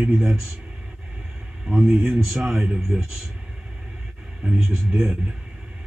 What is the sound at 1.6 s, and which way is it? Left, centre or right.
Speech, centre.